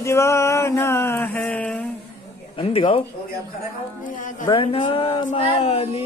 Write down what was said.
दीवाना है। दिखाओ बना माली।